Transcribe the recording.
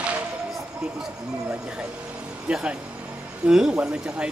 Papis. Aussi di nuyu waa Jaxaay. Jaxaay 1 wala Jaxaay.